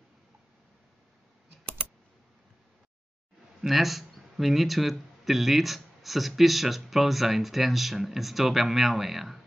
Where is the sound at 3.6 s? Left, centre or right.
Centre.